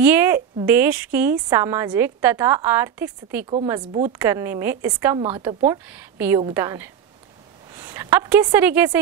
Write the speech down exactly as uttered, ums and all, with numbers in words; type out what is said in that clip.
ये देश की सामाजिक तथा आर्थिक स्थिति को मजबूत करने में इसका महत्वपूर्ण योगदान है। अब किस तरीके से।